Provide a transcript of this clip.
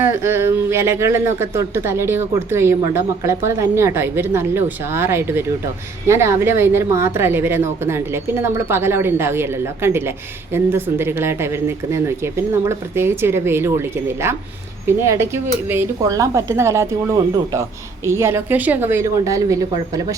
ഇലകളിൽ നിന്നൊക്കെ തൊട്ട് തലടിയൊക്കെ കൊടുത്തു കഴിയുമ്പോണ്ടോ മക്കളെ പോലെ തന്നെ കേട്ടോ ഇവർ നല്ല ഉഷാറായിട്ട് വരും കേട്ടോ. ഞാൻ രാവിലെ വൈകുന്നേരം മാത്രമല്ലേ ഇവരെ നോക്കുന്ന കണ്ടില്ലേ. പിന്നെ നമ്മൾ പകലവിടെ ഉണ്ടാവുകയല്ലോ. കണ്ടില്ലേ എന്ത് സുന്ദരികളായിട്ടാണ് ഇവർ നിൽക്കുന്നതെന്ന് നോക്കിയാൽ. പിന്നെ നമ്മൾ പ്രത്യേകിച്ച് ഇവരെ വെയിൽ കൊള്ളിക്കുന്നില്ല. പിന്നെ ഇടയ്ക്ക് വെയിൽ കൊള്ളാൻ പറ്റുന്ന കലാത്തികളും ഉണ്ട് കേട്ടോ. ഈ അലോക്കേഷ്യയൊക്കെ വെയിൽ കൊണ്ടാലും വലിയ കുഴപ്പമില്ല. പക്ഷേ.